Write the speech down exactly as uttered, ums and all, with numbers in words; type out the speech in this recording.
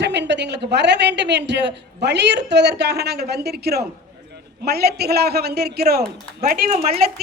என்பது எங்களுக்கு வர வேண்டும் என்று வலியுறுத்துவதற்காக நாங்கள் வந்திருக்கிறோம். மல்லத்திகளாக வந்திருக்கிறோம். வடிவு மல்லத்தி.